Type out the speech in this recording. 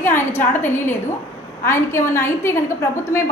ఆయన జాడ తెలియలేదు. ఆయనకి ఏమన్నా అయితే కనుక ప్రభుత్వమే.